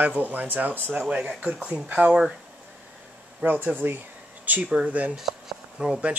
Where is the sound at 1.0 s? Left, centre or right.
Right.